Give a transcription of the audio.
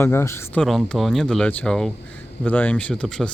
Bagaż z Toronto nie doleciał. Wydaje mi się, że to przez